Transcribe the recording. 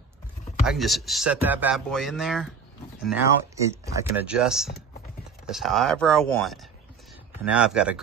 I can just set that bad boy in there, and now I can adjust this however I want. And now I've got a